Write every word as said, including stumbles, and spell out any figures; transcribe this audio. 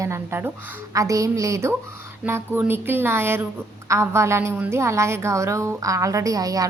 అని అంటాడు. అదేం లేదు, నాకు నిఖిల్ నాయర్ అవ్వాలని ఉంది, అలాగే గౌరవ్ ఆల్రెడీ అయ్యాడు.